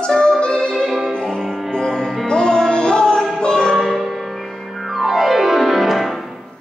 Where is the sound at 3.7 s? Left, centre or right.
Centre.